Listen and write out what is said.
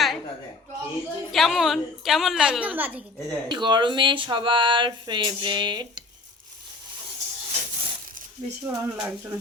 কেমন কেমন লাগলো? গরমে সবার ফেভারিট। বেশি গরম লাগছে না।